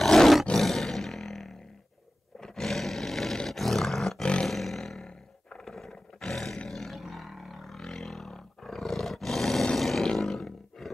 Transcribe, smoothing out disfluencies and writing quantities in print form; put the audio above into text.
(no speech)